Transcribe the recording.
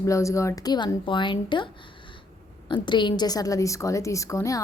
Blouse కాబట్టి 1.3 inches అట్లా తీసుకోవాలి. తీసుకొని.